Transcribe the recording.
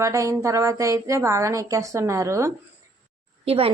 అయిన తర్వాత అయితే బాగానే ఎక్కేస్తున్నారు. ఇవన్నీ.